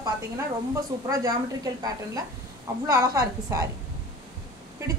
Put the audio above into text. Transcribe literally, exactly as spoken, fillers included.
பார்த்தீங்கன்னா ரொம்ப சூப்பராக ஜாமெட்ரிக்கல் பேட்டர்னில் அவ்வளோ அழகாக இருக்குது சாரி. பிடிச்ச.